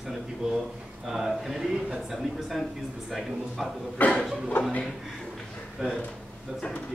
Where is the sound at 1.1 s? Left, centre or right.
Centre.